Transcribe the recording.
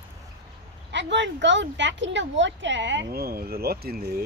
That one goes back in the water. Oh, there's a lot in there.